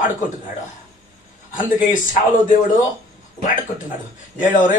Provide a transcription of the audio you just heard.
వాడుకుంటున్నాడు. అందుకే ఈ సేవలో దేవుడు వాడుకుంటున్నాడు. నేడు.